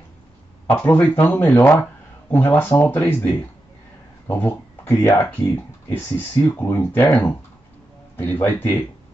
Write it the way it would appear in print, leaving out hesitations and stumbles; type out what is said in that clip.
Aproveitando melhor com relação ao 3D. Então vou criar aqui esse círculo interno, ele vai ter